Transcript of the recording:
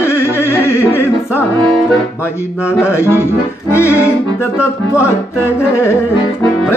Mai înainte de toate.